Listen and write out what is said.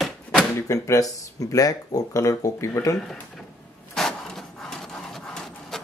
and you can press black or color copy button.